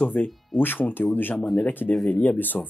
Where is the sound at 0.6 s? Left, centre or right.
Left.